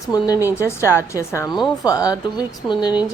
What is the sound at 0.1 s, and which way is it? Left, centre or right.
A woman's voice, centre.